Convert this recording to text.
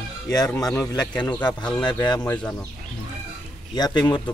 ইয়াৰ মানুহবিলাক কেনেকুৱা, ভাল নাই বেয়া মই জানো। ইয়াতে মোৰ।